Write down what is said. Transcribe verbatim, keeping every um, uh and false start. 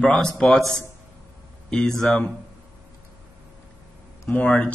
Brown spots is a more.